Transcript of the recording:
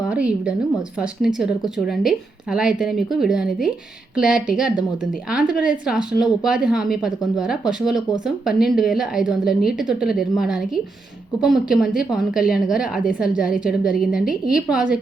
వారు ఈ వీడియోను ఫస్ట్ నుంచి చివరి వరకు చూడండి. అలా అయితేనే మీకు వీడియో అనేది క్లారిటీగా అర్థమవుతుంది. ఆంధ్రప్రదేశ్ రాష్ట్రంలో ఉపాధి హామీ పథకం ద్వారా పశువుల కోసం 12,500 నీటి తొట్టుల నిర్మాణానికి ఉప ముఖ్యమంత్రి పవన్ కళ్యాణ్ గారు ఆదేశాలు జారీ చేయడం జరిగిందండి. ఈ ప్రాజెక్ట్.